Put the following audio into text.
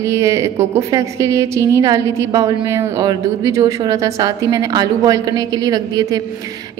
लिए cocoa flex के लिए चीनी डाल ली थी बाउल में और दूध भी जोश हो रहा था। साथ ही मैंने आलू बॉईल करने के लिए रख दिए थे।